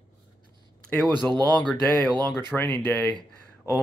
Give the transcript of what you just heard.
It was a longer day, a longer training day.